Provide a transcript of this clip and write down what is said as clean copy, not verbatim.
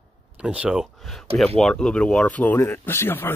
And so we have water, a little bit of water flowing in it. Let's see how far.